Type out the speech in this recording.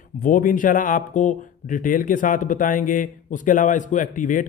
वो भी इंशाल्लाह आपको डिटेल के साथ बताएंगे। उसके अलावा इसको एक्टिवेट।